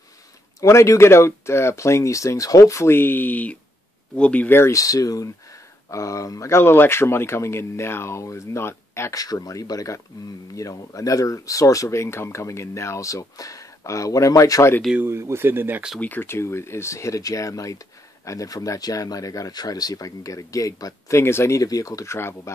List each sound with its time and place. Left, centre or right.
0.6 s speech: left; by 4.5 s centre
4.5 s speech: left
4.7 s speech: left
5.9 s speech: left
6.5 s speech: left
9.1 s speech: left
15.0 s speech: right
16.0 s speech: left
21.2 s speech: left
21.6 s speech: left